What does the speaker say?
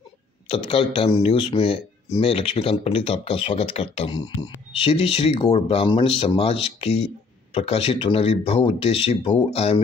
तत्काल time news में मैं लक्ष्मीकांत पंडित आपका स्वागत करता हूं। श्री श्री गौड़ ब्राह्मण समाज की प्रकाशित होने वाली बहुउद्देशीय बहुआयामी।